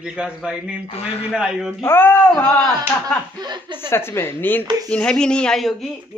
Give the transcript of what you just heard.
विकास भाई नींद तुम्हें भी ना आई होगी। ओ भाई सच में नींद इन्हें भी नहीं आई होगी।